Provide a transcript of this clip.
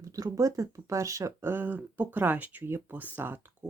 Буду робити, по-перше, покращує посадку.